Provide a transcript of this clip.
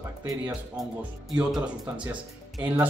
Bacterias, hongos y otras sustancias en la